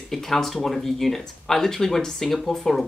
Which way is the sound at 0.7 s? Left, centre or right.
Centre.